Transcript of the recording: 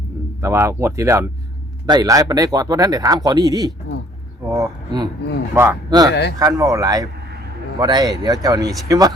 แต่ว่างวดที่แล้วได้หลายปานใดก่อน ตัวนั้นได้ถามข้อนี้ดิ โอ้ บ่ เออ คันเว้าหลายบ่ได้ เดี๋ยวเจ้าหนี้สิมา